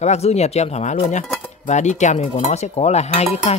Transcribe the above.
Các bác giữ nhiệt cho em thoải mái luôn nhá. Và đi kèm thì của nó sẽ có là hai cái khay.